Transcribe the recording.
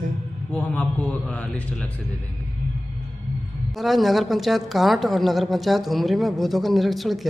वो हम आपको लिस्ट अलग से दे देंगे। सर, आज नगर पंचायत कांट और नगर पंचायत उमरी में बूथों का निरीक्षण किया।